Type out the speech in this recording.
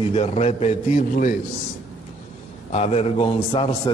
Y de repetirles, avergonzarse.